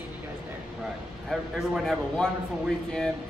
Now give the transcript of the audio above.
You guys there. Right. Everyone have a wonderful weekend.